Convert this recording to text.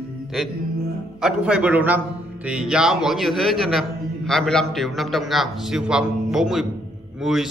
Thì Accuphase Pro 5 thì giá vẫn như thế nha anh em, 25 triệu 500 ngàn, siêu phẩm 40.